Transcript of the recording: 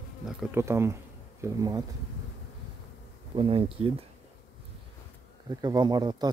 Dacă tot am filmat până închid, cred că v-am arătat.